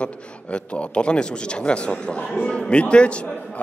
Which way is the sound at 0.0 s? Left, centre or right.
Left.